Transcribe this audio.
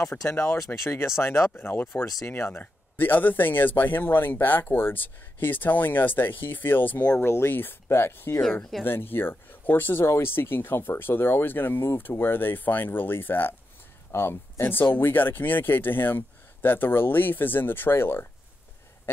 For $10, make sure you get signed up, and I'll look forward to seeing you on there. The other thing is, by him running backwards, he's telling us that he feels more relief back here than here. Horses are always seeking comfort, so they're always going to move to where they find relief at. And so we got to communicate to him that the relief is in the trailer.